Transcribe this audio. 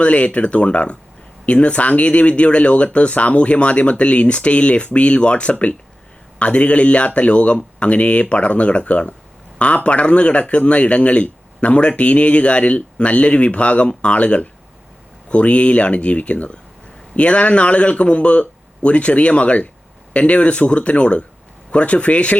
ചുമതല ഏറ്റെടുത്തുകൊണ്ടാണ്. ഇന്ന് സാങ്കേതികവിദ്യയുടെ ലോകത്ത് സാമൂഹ്യ മാധ്യമത്തിൽ, ഇൻസ്റ്റയിൽ, FBയിൽ, വാട്സപ്പിൽ അതിരുകളില്ലാത്ത ലോകം അങ്ങനെ പടർന്നു കിടക്കുകയാണ്. ആ പടർന്നു കിടക്കുന്ന ഇടങ്ങളിൽ നമ്മുടെ ടീനേജുകാരിൽ നല്ലൊരു വിഭാഗം ആളുകൾ കൊറിയയിലാണ് ജീവിക്കുന്നത്. ഏതാനും നാളുകൾക്ക് മുമ്പ് ഒരു ചെറിയ മകൾ എന്റെ ഒരു സുഹൃത്തിനോട് കുറച്ച് ഫേഷ്യൽ